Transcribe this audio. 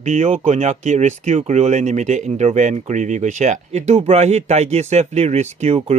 BO Konyak ke rescue kuribole nimite intervene kuribi koise. Etu pra hi tai ke safely rescue kuri.